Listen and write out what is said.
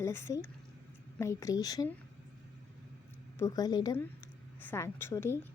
வலசை, மைக்ரேஷன், புகலிடம், சாங்சுரி.